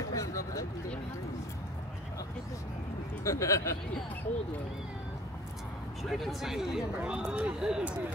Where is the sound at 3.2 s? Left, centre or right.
Left.